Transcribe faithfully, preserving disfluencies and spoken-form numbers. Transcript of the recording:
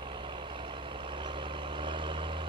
(no speech)